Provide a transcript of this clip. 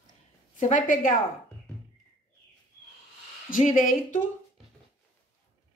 Você vai pegar, ó, direito.